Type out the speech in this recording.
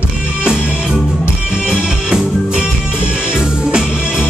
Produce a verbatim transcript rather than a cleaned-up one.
(no speech)